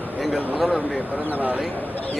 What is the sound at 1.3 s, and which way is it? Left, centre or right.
Speech, right.